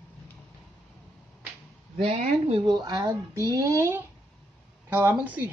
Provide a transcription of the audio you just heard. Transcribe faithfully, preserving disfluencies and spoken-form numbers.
Then we will add the calamansi.